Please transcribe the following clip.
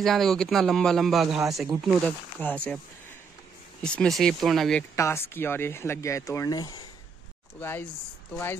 यहाँ देखो कितना लंबा लंबा घास है, घुटनों तक घास है। अब इसमें सेब तोड़ना भी एक टास्क की, और ये लग गया है तोड़ने। तो गाइस।